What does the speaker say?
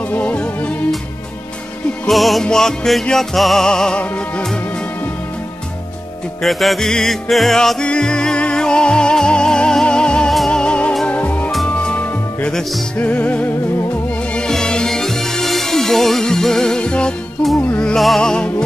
Como aquella tarde que te dije adiós, que deseo volver a tu lado.